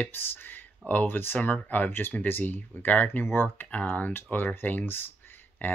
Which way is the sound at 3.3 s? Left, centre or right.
Left.